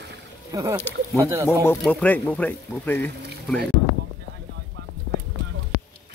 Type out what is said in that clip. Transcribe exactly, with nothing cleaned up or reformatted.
មើលមើលមើលភ្នែកមើលភ្នែកមើលភ្នែកភ្នែក។